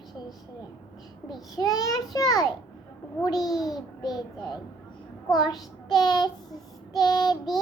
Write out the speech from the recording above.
শেষে। বিষয় আশয় গরিব বেজায়, কষ্টে সৃষ্টে।